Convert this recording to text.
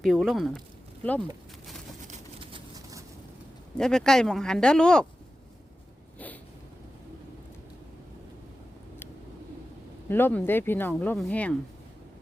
ปิวลงน่ะล่ม อย่าไปใกล้หมองหันเด้อลูก ล่มเด้พี่น้องล่มแห้ง